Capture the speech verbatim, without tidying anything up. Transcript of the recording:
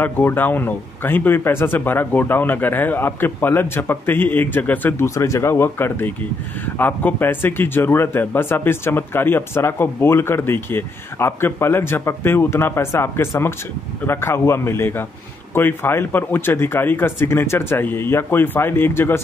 Godown हो, कहीं पे भी पैसा से भरा गोडाउन अगर है, आपके पलक झपकते ही एक जगह से दूसरे जगह वह कर देगी। आपको पैसे की ज़रूरत है, बस आप इस चमत्कारी अप्सरा को बोल कर देखिए, आपके पलक झपकते ही उतना पैसा आपके समक्ष रखा हुआ मिलेगा। कोई फाइल पर उच्च अधिकारी का सिग्नेचर चाहिए या कोई फाइल एक जगह से।